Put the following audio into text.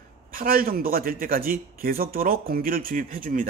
8알 정도가 될 때까지 계속적으로 공기를 주입해 줍니다.